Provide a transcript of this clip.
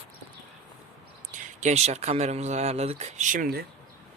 Gençler, kameramızı ayarladık. Şimdi.